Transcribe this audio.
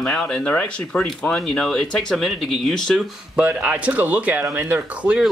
Out, and they're actually pretty fun. You know, it takes a minute to get used to, but I took a look at them, and they're clearly